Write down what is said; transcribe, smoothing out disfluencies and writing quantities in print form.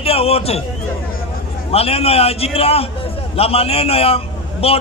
Wote maneno ya ajira na maneno ya.